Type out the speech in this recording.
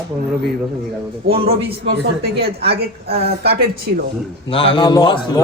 15-20 বছর। 15-20 বছর থেকে আগে কাঠের ছিল। না, লোহা ছিল।